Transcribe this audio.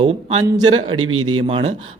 5.5 അടി വീതിയുമാണ്.